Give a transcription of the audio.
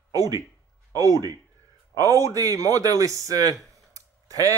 Audi. Audi. Audi modelis.